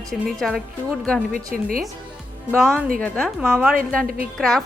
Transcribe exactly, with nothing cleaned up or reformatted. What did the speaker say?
నచ్చింది, చాలా క్యూట్గా అనిపించింది, బాగుంది కదా. మా వాడు ఇట్లాంటివి క్రాఫ్ట్.